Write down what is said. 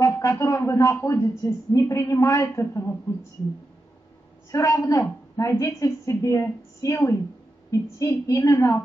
В котором вы находитесь, не принимает этого пути. Все равно найдите в себе силы идти именно.